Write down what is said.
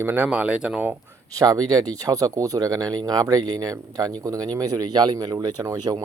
ဒီမနက်မှာလဲကျွန်တော်ရှာပြီးတဲ့ဒီ69ဆိုတဲ့ဂဏန်းလေး5 break လေးနဲ့ဒါညီကိုသူငယ်ချင်းမိတ်ဆွေတွေရလိမ့်မယ်လို့လည်းကျွန်တော်ယုံ။